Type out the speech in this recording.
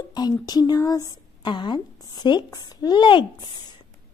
Antennas and 6 legs.